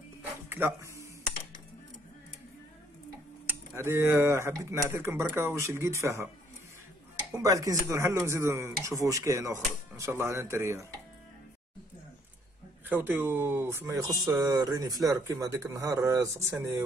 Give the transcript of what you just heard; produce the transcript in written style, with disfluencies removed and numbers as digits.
لا، هذه حبيت نعطيكم بركة واش لقيت فيها، ومن بعد كي نزيدو نحلو نزيدو نشوفو واش كاين آخر ان شاء الله على l'intérieur. خوتي، وفيما يخص ال reniflard، كيما ديك النهار سقساني.